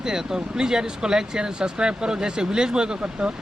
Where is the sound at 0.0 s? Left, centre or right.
Centre.